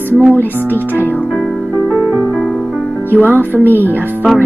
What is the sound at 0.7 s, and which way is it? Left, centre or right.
Speech, left.